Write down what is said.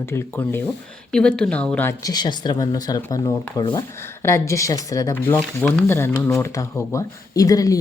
ತಿಳ್ಕೊಂಡೆವು. ಇವತ್ತು ನಾವು ರಾಜ್ಯಶಾಸ್ತ್ರವನ್ನು ಸ್ವಲ್ಪ ನೋಡಿಕೊಳ್ಳುವ. ರಾಜ್ಯಶಾಸ್ತ್ರದ ಬ್ಲಾಕ್ 1ರನ್ನು ನೋಡ್ತಾ ಹೋಗುವ. ಇದರಲ್ಲಿ.